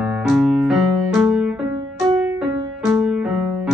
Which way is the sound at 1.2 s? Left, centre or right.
Centre.